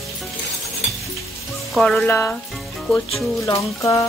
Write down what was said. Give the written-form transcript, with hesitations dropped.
করলা, কচু, লঙ্কা।